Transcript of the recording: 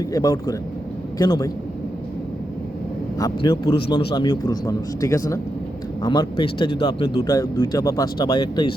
About করেন কেন ভাই? আপনিও পুরুষ মানুষ, আমিও পুরুষ মানুষ, ঠিক আছে না? আমার পেজটা যদি আপনি দুইটা বা পাঁচটা বা একটা।